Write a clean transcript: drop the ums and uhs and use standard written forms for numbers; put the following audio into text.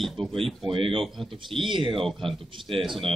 僕は一本映画を監督して、いい映画を監督して、その。